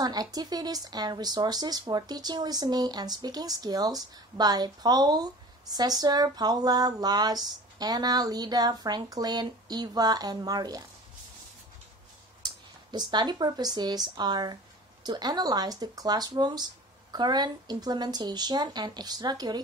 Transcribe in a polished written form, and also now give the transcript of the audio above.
On activities and resources for teaching listening and speaking skills by Paul, Cesar, Paula, Laz, Anna, Lida, Franklin, Eva, and Maria. The study purposes are to analyze the classroom's current implementation and extracurricular.